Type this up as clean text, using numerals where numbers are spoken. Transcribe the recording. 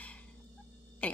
Anyway.